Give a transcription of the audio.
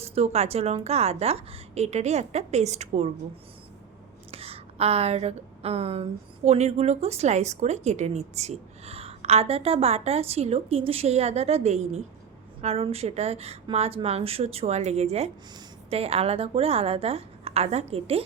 তো কাঁচা লঙ্কা, আদা, এটারই একটা পেস্ট করব। আর পনিরগুলোকেও স্লাইস করে কেটে নিচ্ছি। আদাটা বাটা ছিল, কিন্তু সেই আদাটা দেইনি, কারণ সেটা মাছ মাংস ছোঁয়া লেগে যায়, তাই আলাদা করে আলাদা আদা কেটে।